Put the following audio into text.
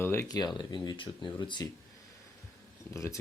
Великий, але він відчутний в руці. Дуже цікаво.